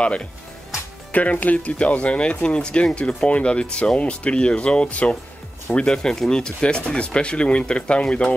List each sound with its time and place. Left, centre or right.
0.0 s speech: left